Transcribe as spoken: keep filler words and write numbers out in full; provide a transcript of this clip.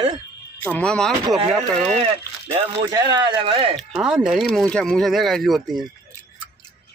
मैं मार तो अपने आप कर रहा हूँ। मूछे ना जगह। हाँ नहीं, मूछे मूछे देख ऐसी होती हैं।